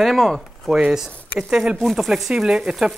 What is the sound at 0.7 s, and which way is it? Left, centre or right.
Speech, centre.